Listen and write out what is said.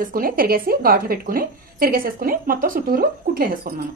వేసుకుని తిరిగేసి ఘాట్లు పెట్టుకుని తిరిగేసేసుకుని మొత్తం చుట్టూరు కుట్లు వేసేసుకున్నాను.